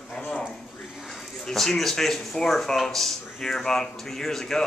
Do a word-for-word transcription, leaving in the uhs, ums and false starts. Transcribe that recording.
I know. You've seen this face before, folks, here about two years ago.